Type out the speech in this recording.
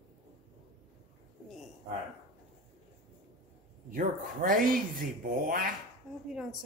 All right. You're crazy, boy. I hope you don't.